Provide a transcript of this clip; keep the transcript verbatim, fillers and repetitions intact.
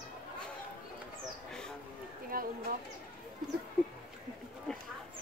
Tinggal umroh.